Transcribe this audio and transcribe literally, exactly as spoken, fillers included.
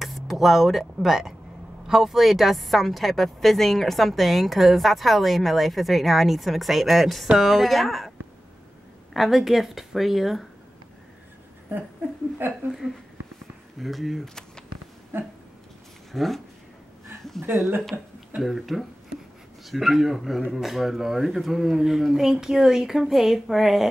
Explode, but hopefully it does some type of fizzing or something, because that's how lame my life is right now. I need some excitement. So yeah. I have a gift for you. ایہہ کی ہے؟ ہاں؟ Ticket City of Vancouver by law. ایہہ کتھوں آؤن گے تینوں؟ Thank you. You can pay for it.